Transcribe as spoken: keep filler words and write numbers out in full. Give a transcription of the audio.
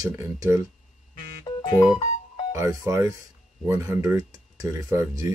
Intel Core i five one hundred thirty-five G.